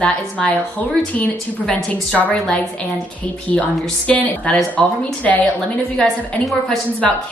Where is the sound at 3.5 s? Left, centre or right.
Centre.